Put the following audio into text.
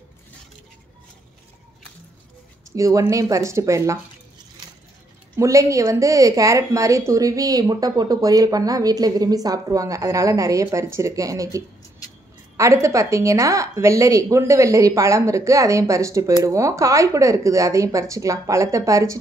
இது ஒன்றையும் பறிச்சுட்டு போயிடலாம். முள்ளங்கியை வந்து கேரட் மாதிரி துருவி முட்டை போட்டு பொரியல் பண்ணால் வீட்டில் விரும்பி சாப்பிட்ருவாங்க. அதனால் நிறைய பறிச்சிருக்கேன் இன்னைக்கு. அடுத்து பார்த்தீங்கன்னா வெள்ளரி, குண்டு வெள்ளரி பழம் இருக்குது, அதையும் பறிச்சுட்டு போயிடுவோம். காய் கூட இருக்குது, அதையும் பறிச்சுக்கலாம். பழத்தை பறிச்சுட்டு.